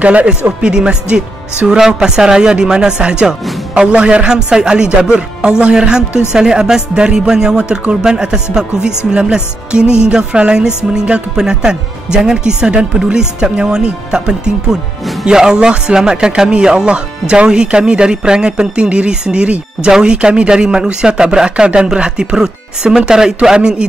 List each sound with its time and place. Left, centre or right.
0.0 s a man's voice: right